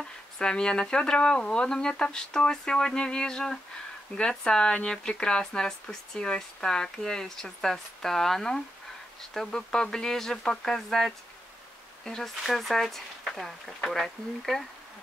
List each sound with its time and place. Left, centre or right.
0.4 s speech: centre
12.4 s speech: centre